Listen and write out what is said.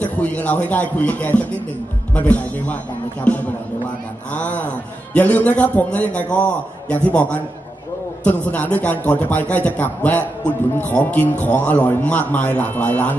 จะคุยกับเราให้ได้คุยกับแกสักนิดหนึ่งไม่เป็นไรไม่ว่ากันนะครับไม่เป็นไรไม่ว่ากัน อย่าลืมนะครับผมนะยังไงก็อย่างที่บอกกัน สนุกสนานด้วยกันก่อนจะไปใกล้จะกลับแวะอุดหนุนของกินของอร่อยมากมายหลากหลายร้าน